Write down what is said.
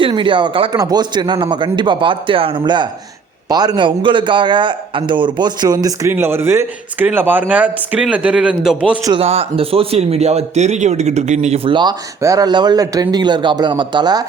Social மீடியாவை கலக்கின post என்ன நம்ம கண்டிப்பாக பார்த்தே ஆகணும்ல. பாருங்கள், உங்களுக்காக அந்த ஒரு போஸ்டர் வந்து ஸ்க்ரீனில் வருது. ஸ்க்ரீனில் பாருங்கள், ஸ்க்ரீனில் தெரிகிற இந்த போஸ்டர் தான் இந்த சோசியல் மீடியாவை தெறிக்க விட்டுக்கிட்டு இருக்கு. இன்றைக்கி ஃபுல்லாக வேறு லெவலில் ட்ரெண்டிங்கில் இருக்காப்புல நம்ம தலை.